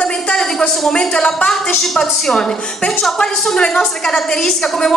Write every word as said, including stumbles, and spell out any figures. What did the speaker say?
Fondamentale di questo momento è la partecipazione. Perciò quali sono le nostre caratteristiche come